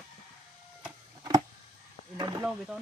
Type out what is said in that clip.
Inadlaw bitaw.